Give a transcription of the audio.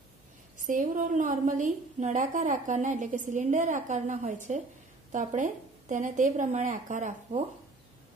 સેવ role normally નળાકાર આકારના એટલે કે સિલિન્ડર આકારના હોય છે, તો આપણે તેને તે પ્રમાણે આકાર આપવો.